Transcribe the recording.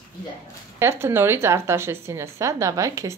Հերթը նորից Արտաշեսինս է, դավայ քեզ։